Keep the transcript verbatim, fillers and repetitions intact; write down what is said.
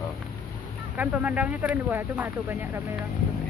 Kan pemandangannya keren di bawah tuh, mana tuh banyak ramai orang.